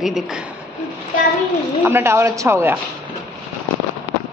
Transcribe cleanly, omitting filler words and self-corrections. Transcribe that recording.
देख, अपना टावर अच्छा हो गया।